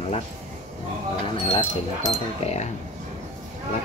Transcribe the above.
Lách, lá màng lách thì nó có cái kẽ lách.